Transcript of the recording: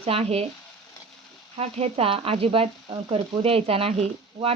आहे. हा ठेचा अजिबात करपू द्यायचा नाही.